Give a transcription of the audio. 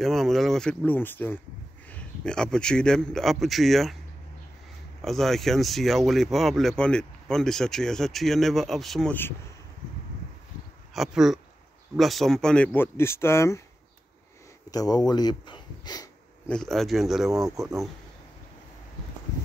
Yeah, man, I don't know if it blooms still. My apple tree them, the apple tree, yeah. As I can see, I will heap apple upon it, on this tree. This tree never have so much apple blossom on it, but this time it have a whole heap. Next hydrangea they want to cut down.